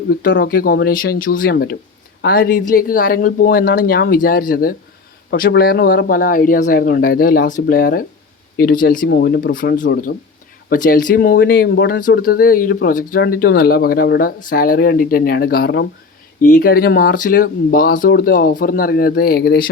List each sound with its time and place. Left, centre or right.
0.3 s speech: left